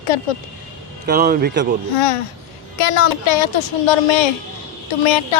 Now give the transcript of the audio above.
ভিক্ষার প্রতি। কেন আমি ভিক্ষা করব? হ্যাঁ, কেন একটা এত সুন্দর মেয়ে, তুমি একটা।